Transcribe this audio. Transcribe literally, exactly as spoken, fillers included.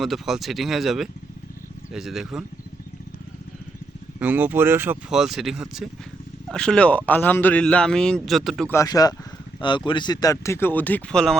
মধ্যে ফল সেটিং হয়ে যাবে। এই যে দেখুন, এবং ওপরেও সব ফল সেটিং হচ্ছে। আসলে আলহামদুলিল্লাহ, আমি যতটুকু আশা করেছি তার থেকে অধিক ফল আমার।